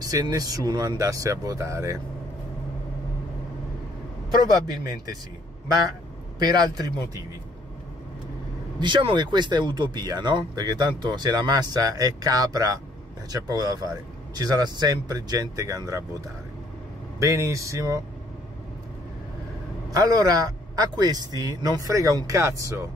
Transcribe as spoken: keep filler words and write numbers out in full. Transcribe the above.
Se nessuno andasse a votare. Probabilmente sì, ma per altri motivi. Diciamo che questa è utopia, no? Perché tanto se la massa è capra c'è poco da fare. Ci sarà sempre gente che andrà a votare. Benissimo. Allora, a questi non frega un cazzo.